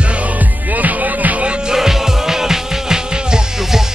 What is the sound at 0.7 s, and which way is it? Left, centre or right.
Music, right.